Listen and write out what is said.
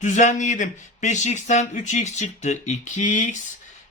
Düzenleyelim. 5x'ten 3x çıktı. 2x.